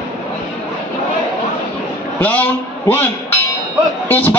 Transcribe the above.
Round 1. Is.